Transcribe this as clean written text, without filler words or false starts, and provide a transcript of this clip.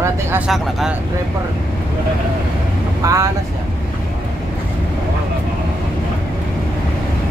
Berarti asak lah ka driver. Panas ya.